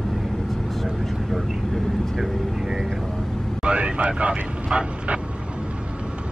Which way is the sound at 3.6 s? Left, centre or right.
Right.